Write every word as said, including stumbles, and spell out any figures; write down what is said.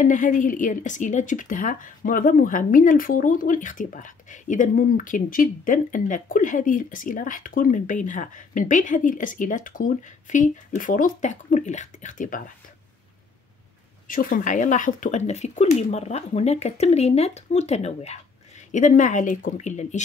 أن هذه الأسئلة جبتها معظمها من الفروض والاختبارات. إذا ممكن جدا أن كل هذه الأسئلة راح تكون من بينها من بين هذه الأسئلة تكون في الفروض تاعكم والاختبارات. شوفوا معايا، لاحظت أن في كل مرة هناك تمرينات متنوعة. إذا ما عليكم إلا.